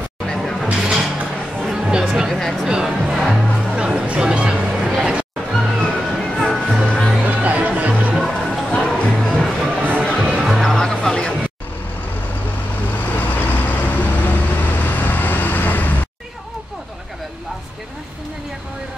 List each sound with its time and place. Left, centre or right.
0.3 s a sound: centre
0.7 s music: centre
2.1 s a sound: centre
2.6 s music: centre
3.7 s a sound: centre
5.5 s music: centre
7.2 s music: right
8.1 s music: centre
10.3 s music: centre
10.6 s music: centre
13.1 s vehicle: left